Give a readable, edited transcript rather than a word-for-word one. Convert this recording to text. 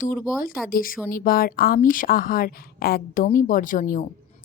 দুর্বল তাদের শনিবার আমিষ আহার একদমই বর্জনীয়।